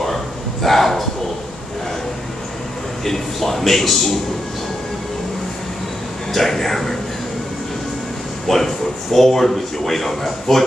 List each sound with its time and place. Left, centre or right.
0.0 s a sound: centre
3.1 s a man's voice: centre
6.3 s speech: centre
8.5 s speech: centre